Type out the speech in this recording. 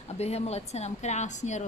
A během let se nám krásně